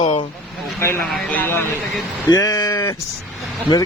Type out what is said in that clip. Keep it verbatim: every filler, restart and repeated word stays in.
Okay lang ako yun. Yes. Merry.